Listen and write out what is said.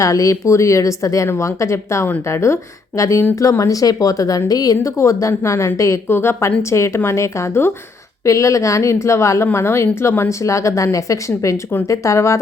పూరి ఏడుస్తుంది అని వంక చెప్తా ఉంటాడు. అది ఇంట్లో మనిషి అయిపోతుందండి. ఎందుకు వద్దంటున్నానంటే ఎక్కువగా పని చేయటం అనే కాదు, పిల్లలు కానీ ఇంట్లో వాళ్ళు మనం ఇంట్లో మనిషిలాగా దాన్ని ఎఫెక్షన్ పెంచుకుంటే తర్వాత.